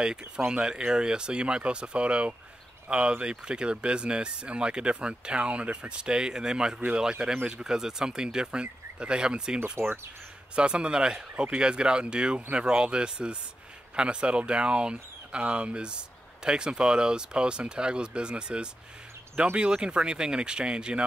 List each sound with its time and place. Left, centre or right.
0.0 s speech: centre
9.8 s speech: right
10.5 s speech: right